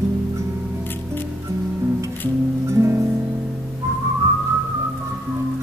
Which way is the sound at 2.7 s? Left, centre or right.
Right.